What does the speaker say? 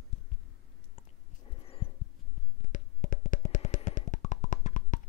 (no speech)